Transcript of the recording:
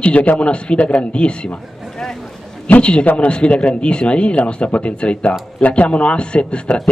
Ci giochiamo una sfida grandissima. Lì ci giochiamo una sfida grandissima, lì la nostra potenzialità. La chiamano asset strategico.